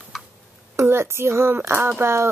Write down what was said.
Lets you hum about.